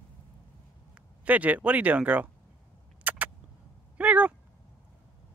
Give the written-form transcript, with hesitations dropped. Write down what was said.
Fidget, what are you doing, girl? Come here, girl.